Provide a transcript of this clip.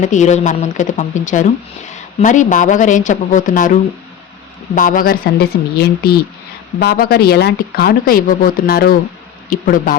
ఈరోజు మన ముందుకైతే పంపించారు. మరి బాబాగారు ఏం చెప్పబోతున్నారు, బాబాగారి సందేశం ఏంటి, బాబాగారు ఎలాంటి కానుక ఇవ్వబోతున్నారో ఇప్పుడు.